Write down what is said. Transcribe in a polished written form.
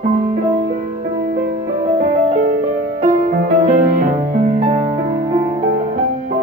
(no speech)